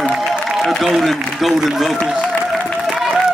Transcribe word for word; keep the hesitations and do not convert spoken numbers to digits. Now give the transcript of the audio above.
Her golden, golden vocals.